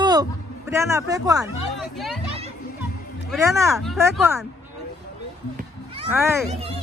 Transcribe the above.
Brianna, pick one. Brianna, pick one. All right.